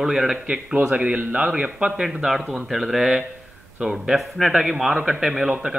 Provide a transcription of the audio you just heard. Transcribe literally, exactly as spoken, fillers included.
ಎರಡಕ್ಕೆ ಕ್ಲೋಸ್ ಆಗಿದೆ. ಎಲ್ಲಾದರೂ ಎಪ್ಪತ್ತೆಂಟು ದಾಟ್ತು ಅಂತ ಹೇಳಿದ್ರೆ ಸೊ ಡೆಫಿನೆಟ್ ಆಗಿ ಮಾರುಕಟ್ಟೆ ಮೇಲೆ ಹೋಗ್ತಕ್ಕಂಥ.